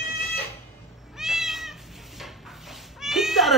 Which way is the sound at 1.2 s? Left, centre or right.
Centre.